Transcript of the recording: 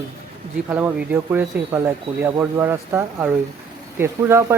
যিফালে মই ভিডিঅ' কৰি আছোঁ, সেইফালে কলিয়াবৰ যোৱা ৰাস্তা আৰু তেজপুৰ যাব পাৰি।